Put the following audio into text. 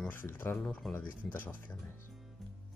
Podemos filtrarlos con las distintas opciones.